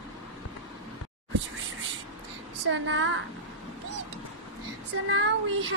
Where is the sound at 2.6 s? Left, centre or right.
Right.